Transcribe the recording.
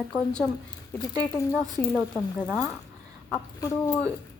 కొంచెం ఇరిటేటింగ్గా ఫీల్ అవుతాం కదా, అప్పుడు.